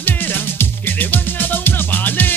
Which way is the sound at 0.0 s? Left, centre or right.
Left.